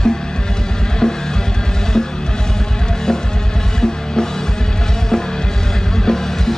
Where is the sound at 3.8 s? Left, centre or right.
Left.